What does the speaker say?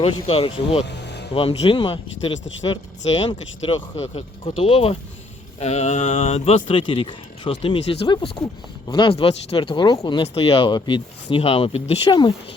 Коротше кажучи, от вам Джинма 404 CN, 4 котлова. 23 рік, 6 місяць випуску. В нас 24-го року не стояло під снігами, під дощами.